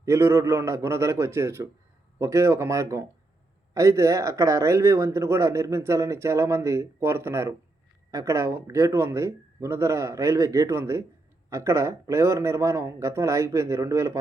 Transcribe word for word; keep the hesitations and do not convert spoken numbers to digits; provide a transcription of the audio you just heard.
ఏలూరు రోడ్లో ఉన్న గుణదలకు వచ్చేయచ్చు. ఒకే ఒక మార్గం. అయితే అక్కడ రైల్వే వంతెన కూడా నిర్మించాలని చాలామంది కోరుతున్నారు. అక్కడ గేటు ఉంది, గుణదల రైల్వే గేటు ఉంది. అక్కడ ఫ్లైఓవర్ నిర్మాణం గతంలో ఆగిపోయింది రెండు వేల.